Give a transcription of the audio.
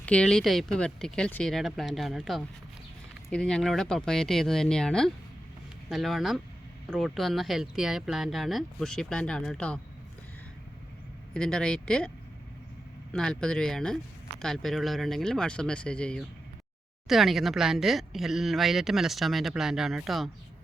കേളി type vertical ചീരയുടെ പ്ലാന്റാണ് കേട്ടോ. ഇത് ഞങ്ങളിവിടെ പ്രൊപ്പഗേറ്റ് ചെയ്തത് തന്നെയാണ്. നല്ലവണ്ണം റൂട്ട് വന്ന ഹെൽത്തിയായ പ്ലാന്റാണ്, ബുഷി പ്ലാന്റാണ് കേട്ടോ. ഇതിന്റെ റേറ്റ് 40 രൂപയാണ്. താല്പര്യമുള്ളവരുണ്ടെങ്കിൽ വാട്സപ്പ് മെസ്സേജ് ചെയ്യൂ. ഇത് കാണിക്കുന്ന പ്ലാന്റ് വയലറ്റ് മെലസ്റ്റോമേന്റെ പ്ലാന്റാണ് കേട്ടോ.